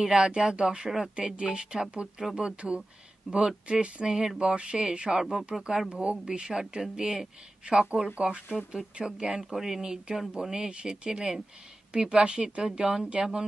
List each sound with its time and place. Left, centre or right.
0.0 s speech: right
0.8 s speech: centre
1.1 s speech: right
9.5 s speech: centre
9.8 s speech: right